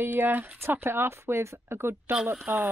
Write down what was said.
We top it off with a good dollop of